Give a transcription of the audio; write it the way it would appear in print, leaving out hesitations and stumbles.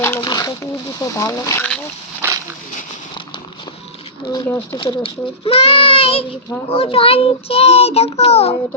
মরিচটা দিছে ভালো করে। গ্যাস্ট্রিকের ওষুধ। দেখো। এটা।